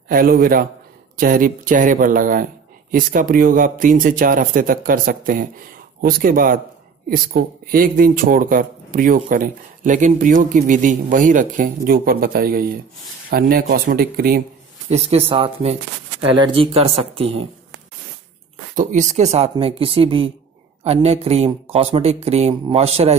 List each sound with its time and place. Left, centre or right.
0.1 s speech: right
14.9 s speech: right
18.8 s speech: right